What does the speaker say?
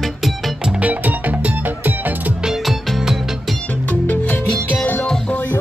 Y qué loco yo.